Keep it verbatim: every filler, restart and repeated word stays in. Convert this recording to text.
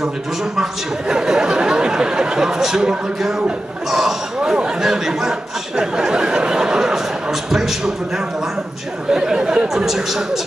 It doesn't matter. We'll have two on the go. Oh, I nearly wept. I was pacing up and down the lounge, you know. Couldn't accept it.